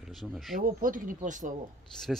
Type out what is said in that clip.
Razumeš? Evo, podigni posle ovo. Sve.